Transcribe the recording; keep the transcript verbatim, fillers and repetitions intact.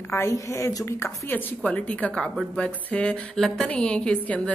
आई है, जो कि काफी अच्छी क्वालिटी का कार्डबोर्ड बॉक्स है। लगता नहीं है कि इसके अंदर।